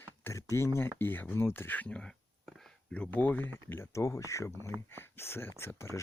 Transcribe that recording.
Терпіння і внутрішньої любові для того, щоб ми все це пережили.